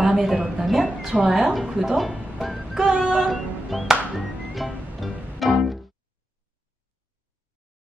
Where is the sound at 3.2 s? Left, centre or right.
Centre.